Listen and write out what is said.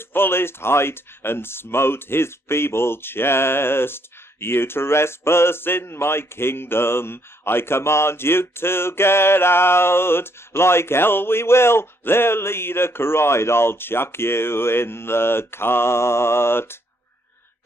Fullest height and smote his feeble chest. You trespass in my kingdom, I command you to get out. Like hell we will, their leader cried, I'll chuck you in the cart.